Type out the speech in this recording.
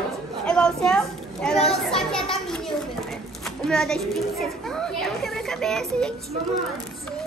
É igual o seu? É igual o seu. Só que é da Minnie o meu. O meu é das princesas. É um quebra-cabeça, gente. Que bonitinho.